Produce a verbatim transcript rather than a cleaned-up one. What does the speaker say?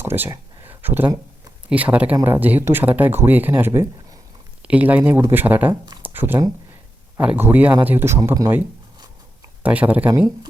করেছে। সুতরাং এই সাদাটাকে আমরা, যেহেতু সাদাটা ঘুরে এখানে আসবে, এই লাইনে উঠবে সাদাটা, সুতরাং আর ঘুরিয়ে আনা যেহেতু সম্ভব নয়, তাই সাদাটাকে আমি।